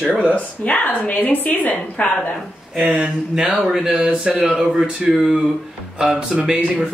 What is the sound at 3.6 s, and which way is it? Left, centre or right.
Speech, centre.